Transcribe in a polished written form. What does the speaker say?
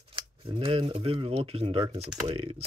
And then a Vivid Vultures and Darkness Ablaze.